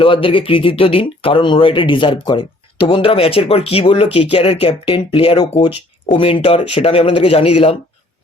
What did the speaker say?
খেলোয়াড়দেরকে কৃতিত্ব দিন, কারণ ওরা এটা ডিজার্ভ করে। তো বন্ধুরা, ম্যাচের পর কী বললো কেকেআরের ক্যাপ্টেন, প্লেয়ার ও কোচ ও মেন্টর, সেটা আমি আপনাদেরকে জানিয়ে দিলাম।